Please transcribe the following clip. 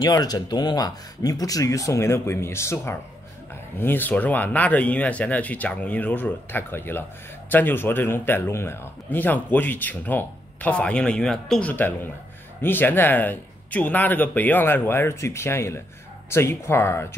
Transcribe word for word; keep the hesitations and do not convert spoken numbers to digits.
你要是真懂的话，你不至于送给那闺蜜十块了。哎，你说实话，拿着银元现在去加工银首饰太可惜了。咱就说这种带龙的啊，你像过去清朝，他发行的银元都是带龙的。你现在就拿这个北洋来说，还是最便宜的，这一块儿就。